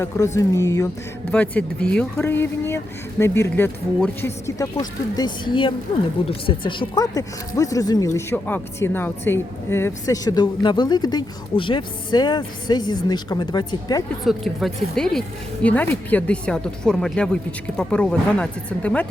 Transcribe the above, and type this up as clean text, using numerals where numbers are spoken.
Так розумію, 22 гривні. Набір для творчості також тут десь є. Ну, не буду все це шукати. Ви зрозуміли, що акції на цей, все, що на Великдень, уже все зі знижками 25%, 29% і навіть 50%. Тут форма для випічки паперова 12 см.